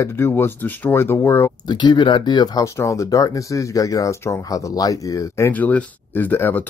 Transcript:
To do was destroy the world. To give you an idea of how strong the darkness is, you gotta get how strong how the light is. Angelus is the avatar.